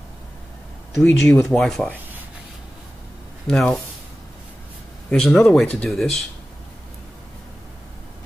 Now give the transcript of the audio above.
3G with Wi-Fi. Now, there's another way to do this.